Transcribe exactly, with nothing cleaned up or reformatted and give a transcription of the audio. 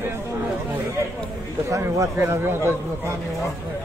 Czasami łatwiej nawiązać z wnukami łączność.